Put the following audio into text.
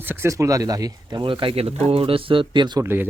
Successful झालेलं आहे. त्यामुळे काय केलं, थोडंसं तेल सोडलं याच्यात.